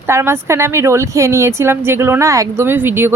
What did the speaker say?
তার মাঝখানে আমি রোল খেয়ে নিয়েছিলাম, যেগুলো না একদমই ভিডিও।